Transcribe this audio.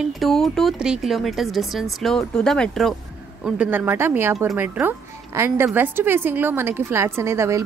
2 to 3 kilometers డిస్టెన్స్లో to the metro ఉంటుందన్నమాట, Miyapur metro. And west ఫేసింగ్లో మనకి ఫ్లాట్స్ అనేది అవైలబుల్.